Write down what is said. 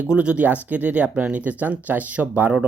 এগুলো যদি আজকের রেটে আপনারা নিতে চান 412।